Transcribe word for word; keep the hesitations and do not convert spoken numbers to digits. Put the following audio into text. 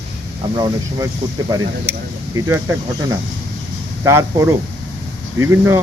আমরা অনেক সময় করতে পারি না, এটাও একটা ঘটনা। তারপরও বিভিন্ন।